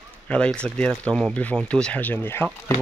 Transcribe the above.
هذا يلصق directement بال ventouse، حاجة مليحة.